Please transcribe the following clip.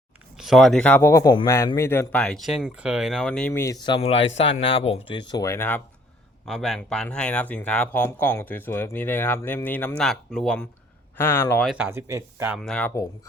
สวัสดีครับพบกับผมแมนมี่เดินป่าอีกเช่นเคยนะวันนี้มีซามูไรสั้นนะครับผมสวยๆนะครับ มาแบ่งปันให้นะครับสินค้าพร้อมกล่องสวยๆแบบนี้เลยนะครับ เล่มนี้น้ำหนักรวม 531 กรัมนะครับผม